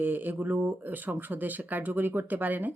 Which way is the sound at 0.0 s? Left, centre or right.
Right.